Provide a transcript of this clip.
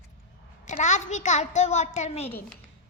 तर आज मी काढतोय वॉटरमेलन.